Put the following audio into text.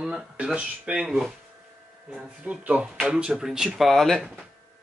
Adesso spengo innanzitutto la luce principale.